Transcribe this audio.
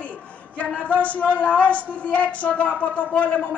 Για να δώσει ο λαός τη διέξοδο από τον πόλεμο.